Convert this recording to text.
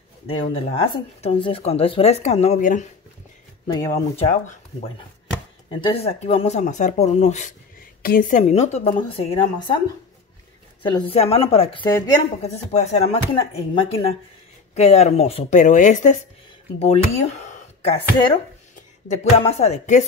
De donde la hacen. Entonces cuando es fresca, no vieran, no lleva mucha agua. Bueno, entonces aquí vamos a amasar por unos 15 minutos. Vamos a seguir amasando. Se los hice a mano para que ustedes vieran, porque este se puede hacer a máquina. En máquina queda hermoso. Pero este es bolillo casero de pura masa de queso.